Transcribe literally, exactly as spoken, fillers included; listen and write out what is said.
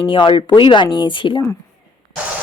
অল্পই বানিয়েছিলাম।